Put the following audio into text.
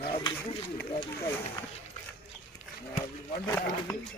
அப்படி.